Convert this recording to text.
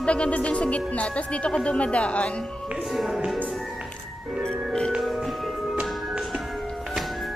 Ganda dun sa gitna. Tapos dito ko dumadaan.